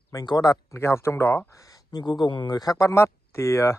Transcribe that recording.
Mình có đặt cái hộc trong đó nhưng cuối cùng người khác bắt mất. Thì